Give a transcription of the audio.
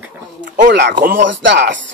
Hola, ¿cómo estás?